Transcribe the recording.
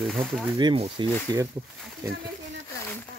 Nosotros vivimos, sí, es cierto. Aquí también tiene otra ventana.